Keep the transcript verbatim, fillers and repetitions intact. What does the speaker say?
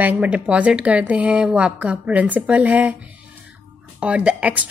Bank में deposit करते हैं वो आपका प्रिंसिपल है और the extra.